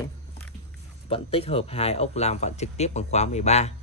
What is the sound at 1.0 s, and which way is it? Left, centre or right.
Speech, centre.